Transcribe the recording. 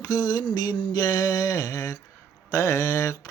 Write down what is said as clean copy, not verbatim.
พื้นดินแยกแตก